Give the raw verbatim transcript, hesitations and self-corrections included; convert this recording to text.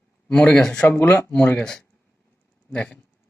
মরে গেছে, সবগুলো মরে গেছে। দেখেন।